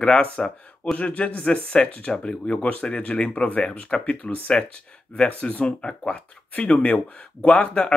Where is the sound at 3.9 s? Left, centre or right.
Centre.